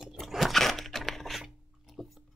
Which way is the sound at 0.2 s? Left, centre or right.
Centre.